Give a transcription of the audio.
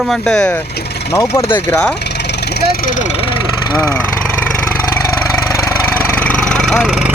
అంటే నౌపడ దగ్గర.